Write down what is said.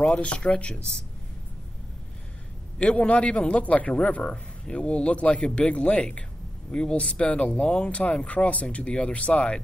Broadest stretches. It will not even look like a river. It will look like a big lake. We will spend a long time crossing to the other side.